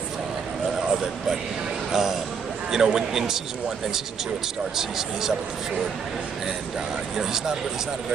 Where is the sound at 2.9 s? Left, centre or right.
Centre.